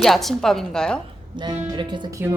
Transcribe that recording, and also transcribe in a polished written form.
이게 아침밥인가요? 네, 이렇게 해서 기운.